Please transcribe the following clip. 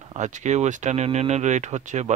আজকে ওয়েস্টার্ন ইউনিয়নের রেট হচ্ছে।